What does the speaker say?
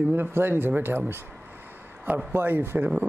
मुझे पता ही नहीं था बैठा मुझसे। और भाई फिर।